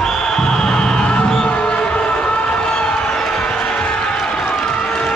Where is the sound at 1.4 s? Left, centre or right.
Left.